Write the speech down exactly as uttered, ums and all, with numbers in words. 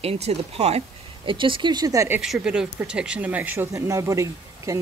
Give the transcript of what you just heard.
into the pipe. It just gives you that extra bit of protection to make sure that nobody can